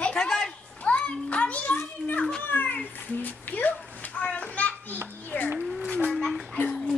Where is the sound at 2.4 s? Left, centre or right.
Left.